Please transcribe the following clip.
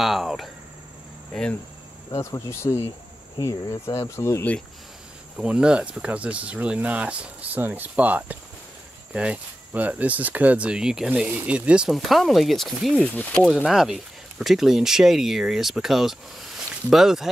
Wild. And that's what you see here. It's absolutely going nuts because this is a really nice sunny spot. Okay, but this is kudzu. You can this one commonly gets confused with poison ivy, particularly in shady areas, because both